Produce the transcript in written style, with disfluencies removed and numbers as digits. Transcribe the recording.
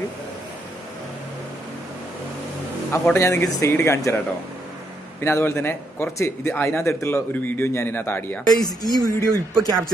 ആ ഫോട്ടോ ഞാൻ നിങ്ങൾക്ക് സൈഡ് കാണിച്ചു തരാം കേട്ടോ. പിന്നെ അതുപോലെ തന്നെ കുറച്ച് ഇത് അതിനകത്ത് എടുത്തുള്ള ഒരു വീഡിയോ ഞാൻ ഇതിനകത്ത് ആഡ് ചെയ്യാം. ഈ വീഡിയോ ഇപ്പൊ ക്യാപ്ചർ.